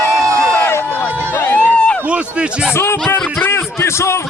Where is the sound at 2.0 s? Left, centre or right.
Centre.